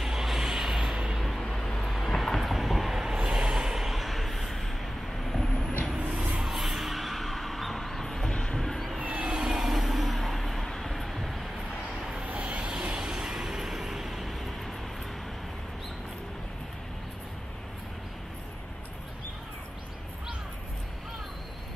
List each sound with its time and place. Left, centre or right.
0.0 s vehicle: centre
1.4 s vehicle: centre
6.4 s a sound: centre
8.5 s music: centre
9.0 s vehicle: right
9.3 s vehicle: centre
12.3 s vehicle: right; by 14.5 s centre